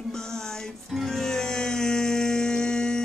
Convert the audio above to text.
My friend.